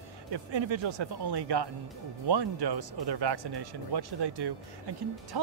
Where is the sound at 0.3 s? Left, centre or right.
Right.